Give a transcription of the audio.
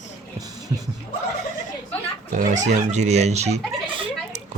तर अशी आमची रियांशी.